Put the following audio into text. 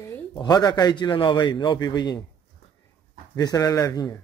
Roda a carretilha nova aí, dá o pipa aqui. Vê se ela é levinha.